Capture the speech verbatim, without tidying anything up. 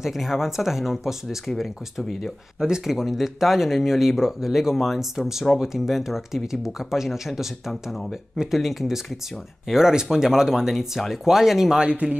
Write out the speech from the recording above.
Tecnica avanzata che non posso descrivere in questo video. La descrivo nel dettaglio nel mio libro The Lego Mindstorms Robot Inventor Activity Book a pagina centosettantanove. Metto il link in descrizione. E ora rispondiamo alla domanda iniziale. Quali animali utilizzano